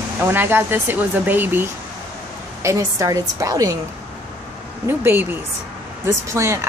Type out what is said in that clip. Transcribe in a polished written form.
And when I got this, it was a baby, and it started sprouting new babies. This plant,